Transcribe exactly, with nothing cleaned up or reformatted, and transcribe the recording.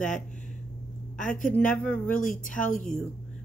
That I could never really tell you.